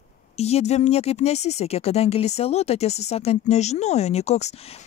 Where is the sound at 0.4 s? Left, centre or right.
Left.